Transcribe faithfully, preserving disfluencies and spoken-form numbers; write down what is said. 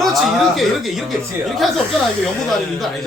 그렇지, 이렇게 이렇게 이렇게 그치. 이렇게 할 수 없잖아. 이거 연구도 아니고 이거 아니잖아.